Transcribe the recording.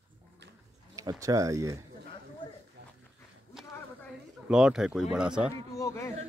अच्छा है, ये प्लॉट है कोई बड़ा सा।